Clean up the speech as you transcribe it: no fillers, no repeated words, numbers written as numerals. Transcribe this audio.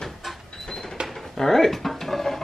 All right.